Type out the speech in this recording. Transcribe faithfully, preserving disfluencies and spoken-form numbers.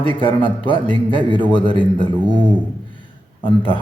ಲಿಂಗವಿರುವುದರಿಂದಲೂ ಅಂತಹ.